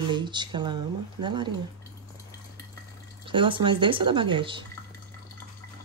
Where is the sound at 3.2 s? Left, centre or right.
Centre.